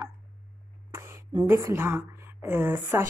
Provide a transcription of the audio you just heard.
نضيف لها sachet.